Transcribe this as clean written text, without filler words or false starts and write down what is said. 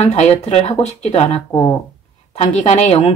다이어트를 하고 싶지도 않았고 단기간에 영웅.